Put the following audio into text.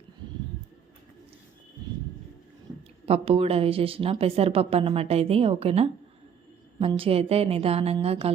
పప్పు కూడా వేసేసిన, పెసరపప్పు అన్నమాట ఇది. ఓకేనా? మంచిగా అయితే నిదానంగా.